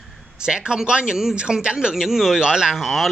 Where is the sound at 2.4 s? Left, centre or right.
Centre.